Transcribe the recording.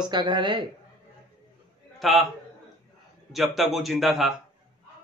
उसका घर है? था, जब तक वो जिंदा था।